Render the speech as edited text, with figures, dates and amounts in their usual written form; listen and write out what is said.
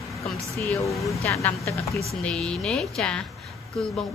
កំសៀវចាដាំទឹកអគ្គិសនីនេះចាគឺបង។